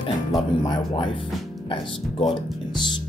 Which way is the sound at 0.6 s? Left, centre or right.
Centre.